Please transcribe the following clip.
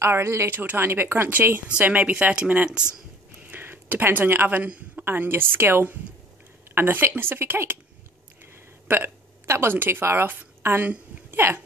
Are a little tiny bit crunchy, so maybe 30 minutes. Depends on your oven and your skill and the thickness of your cake. But that wasn't too far off, and yeah.